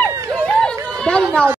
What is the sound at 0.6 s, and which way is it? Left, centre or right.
Chatter, centre.